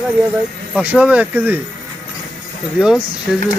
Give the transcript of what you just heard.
500 হবে 1 কেজি। তো ভিউয়ার্স, শেষ।